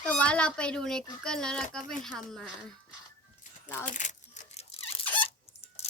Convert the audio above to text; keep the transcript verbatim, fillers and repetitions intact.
แต่ว่าเราไปดูใน Google แล้วเราก็ไปทำมา เรา